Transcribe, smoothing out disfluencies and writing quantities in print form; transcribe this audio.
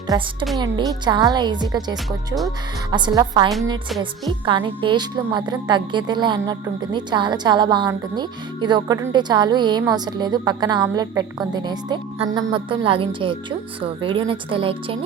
Trust me అండి, చాలా ఈజీగా చేసుకోవచ్చు. అసలు 5 minutes recipe, కానీ టేస్ట్లో మాత్రం తగ్గేదేలే అన్నట్టు ఉంటుంది. చాలా చాలా బాగుంటుంది. ఇది ఒక్కటి ఉంటే చాలు, ఏం అవసరం లేదు. పక్కన ఆమ్లెట్ పెట్టుకొని తినేస్తే అన్నం మొత్తం లాగించేయచ్చు. సో వీడియో నచ్చితే లైక్ చేయండి.